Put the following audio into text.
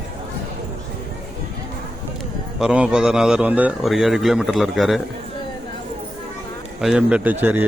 பரமபதநாதர் வந்து ஒரு 7 கிலோமீட்டரில் இருக்கார். ஐயம்பேட்டைச்சேரி